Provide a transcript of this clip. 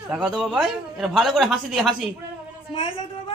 তাকাও তো বাবাই, এটা ভালো করে হাসি দিয়ে হাসি।